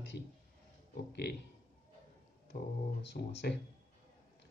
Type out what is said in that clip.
નથી. ઓકે, તો શું હશે?